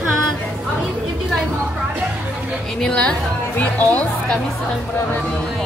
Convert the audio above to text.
Inilah we all, kami sedang berada di